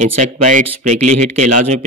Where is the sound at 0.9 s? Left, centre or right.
Right.